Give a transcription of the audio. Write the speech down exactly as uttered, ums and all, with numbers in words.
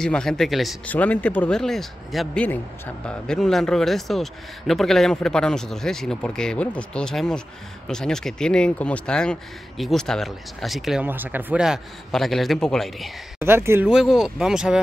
Muchísima gente que les solamente por verles ya vienen, o sea, para ver un Land Rover de estos, no porque lo hayamos preparado nosotros, ¿eh? Sino porque, bueno, pues todos sabemos los años que tienen, cómo están y gusta verles. Así que le vamos a sacar fuera para que les dé un poco el aire. Recordad que luego vamos a ver.